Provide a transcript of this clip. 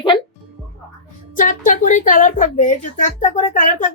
দেখেন চারটা করে কালার থাকবে, এই যে চারটা করে কালার থাকবে।